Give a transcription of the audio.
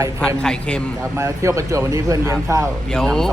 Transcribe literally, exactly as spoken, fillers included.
ผัดไข่เค็ม ครับมาเที่ยวประจวบวันนี้เพื่อนเลี้ยงข้าว เดี๋ยว